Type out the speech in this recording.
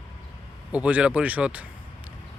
উপজেলা পরিষদ।